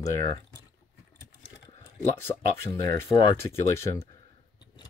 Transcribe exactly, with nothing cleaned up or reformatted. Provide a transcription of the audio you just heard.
There. Lots of option there for articulation.